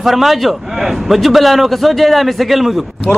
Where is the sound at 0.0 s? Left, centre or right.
Centre.